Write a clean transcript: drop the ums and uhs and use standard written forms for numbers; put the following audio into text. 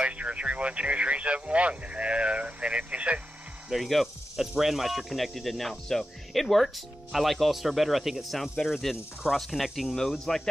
Meister 312371, NAPC. There you go. That's Brandmeister connected in now. So it works. I like All-Star better. I think it sounds better than cross-connecting modes like that.